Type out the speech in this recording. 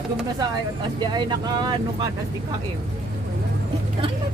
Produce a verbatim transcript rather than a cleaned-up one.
Gumna sa ay as di ay naka nukan as di kaim.